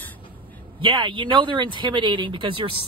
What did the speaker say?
Yeah, you know they're intimidating because you're